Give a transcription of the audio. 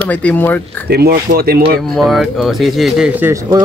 May teamwork. Teamwork po, teamwork. Teamwork. Oh, sige, sige, cheers, cheers. Uy,